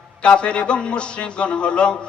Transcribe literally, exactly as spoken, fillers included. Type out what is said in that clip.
কাফের এবং মুশরিকগণ হলো।